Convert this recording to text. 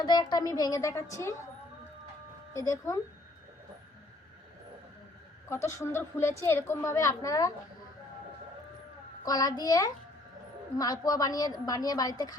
একটা আমি ভেঙে দেখাচ্ছি, এই দেখুন কত সুন্দর ফুলেছে। এরকমভাবে আপনারা কলা দিয়ে মালপোয়া বানিয়ে বানিয়ে বাড়িতে।